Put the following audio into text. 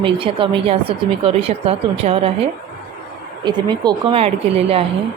मिरच्या कमी जास्त तुम्ही करू शकता, तुमच्यावर आहे. इथे मी कोकम ॲड केलेले आहे.